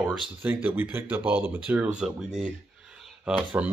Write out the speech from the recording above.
To think that we picked up all the materials that we need from.